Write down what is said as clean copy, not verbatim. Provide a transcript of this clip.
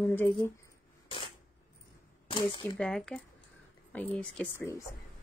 मिल जाएगी। ये इसकी बैक है और ये इसके स्लीव्स है।